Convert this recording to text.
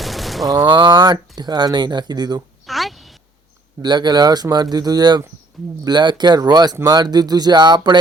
આઠ, આ નહીં નાખી દીધું. બ્લેક રસ મારી દીધું છે, બ્લેક રસ મારી દીધું છે આપણે.